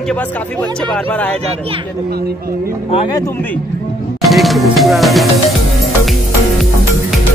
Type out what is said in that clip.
के पास काफी बच्चे बार बार आए जा रहे हैं। आ गए तुम भी। देख के मुस्कुरा रहा था।